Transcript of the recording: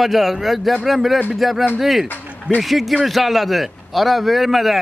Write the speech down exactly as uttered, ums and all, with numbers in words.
Yapacağız. Deprem bile bir deprem değil. Beşik gibi salladı. Ara vermeden.